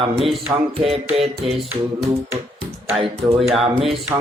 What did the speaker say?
আমি সংক্ষেপেতে শুরু, তাই তো আমি।